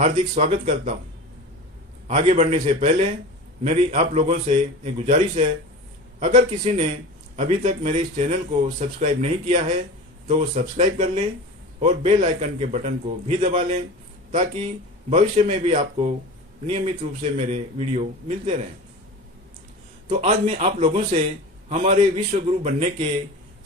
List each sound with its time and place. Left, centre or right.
0.0 s speech: right
2.0 s speech: right
15.0 s speech: right
20.1 s speech: right